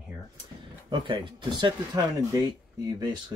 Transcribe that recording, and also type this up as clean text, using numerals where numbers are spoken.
Here. Okay, to set the time and date, you basically